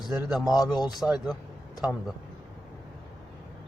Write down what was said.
Gözleri de mavi olsaydı tamdı.